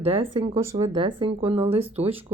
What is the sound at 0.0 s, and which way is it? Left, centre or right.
Speech, right.